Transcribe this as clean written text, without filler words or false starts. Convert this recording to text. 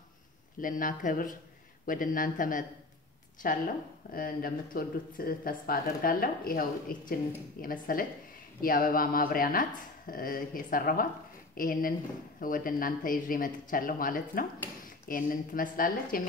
ልናከብር ወደ እናንተ መጥቻለሁ። እንደምትወዱት ተስፋ አደርጋለሁ። ይኸው ይችን የመሰለች የአበባ ማብሪያ ናት የሰራኋት። ይህንን ወደ እናንተ ይዤ መጥቻለሁ ማለት ነው። ይህንን ትመስላለች።